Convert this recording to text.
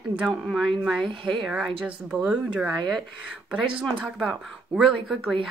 Don't mind my hair, I just blow dry it. But I just want to talk about really quickly.